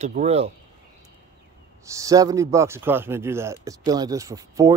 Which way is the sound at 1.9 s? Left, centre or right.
Centre.